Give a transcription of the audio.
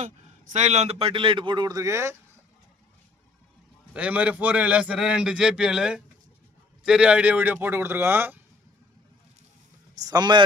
சைடில் வந்து பட்டி லைட்டு போட்டு கொடுத்துருக்கு. அதே மாதிரி 4 லேசரு, 2 JBL சரி ஐடியா வீடியோ போட்டு கொடுத்துருக்கோம். செம்மையாக.